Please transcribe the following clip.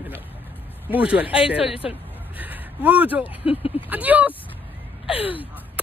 موتوا. اي sorry sorry. موتوا، adiós.